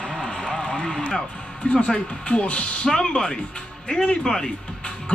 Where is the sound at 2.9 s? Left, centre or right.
Left.